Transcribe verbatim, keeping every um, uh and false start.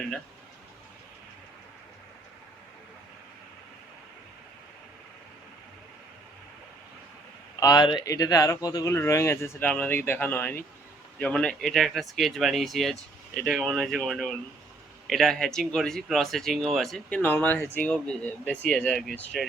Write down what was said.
এটা। আর এটাতে আরও কতগুলো ড্রয়িং আছে সেটা আপনাদেরকে দেখানো হয়নি। যেমন এটা একটা স্কেচ বানিয়েছি আজ, এটা কেমন হয়েছে কমেন্টে বলুন। এটা হ্যাচিং করেছি, ক্রস হ্যাচিংও আছে, কিন্তু নর্মাল হ্যাচিংও বেশি আছে আর কি, স্ট্রেট।